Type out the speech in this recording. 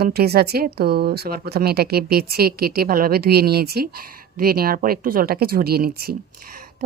Fresh আছে। তো সবার প্রথমে এটাকে বেছে কেটে ভালোভাবে ধুয়ে নিয়েছি। ধুয়ে নেওয়ার পর একটু জলটাকে ঝরিয়ে নিচ্ছি। তো।